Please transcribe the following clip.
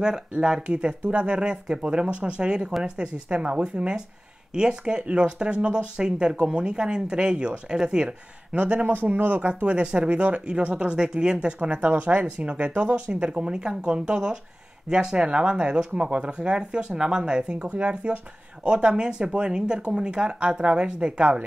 Ver la arquitectura de red que podremos conseguir con este sistema Wi-Fi Mesh, y es que los tres nodos se intercomunican entre ellos, es decir, no tenemos un nodo que actúe de servidor y los otros de clientes conectados a él, sino que todos se intercomunican con todos, ya sea en la banda de 2,4 GHz, en la banda de 5 GHz o también se pueden intercomunicar a través de cable.